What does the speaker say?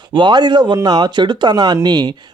వారిలో ఉన్న చెడుతనాన్ని.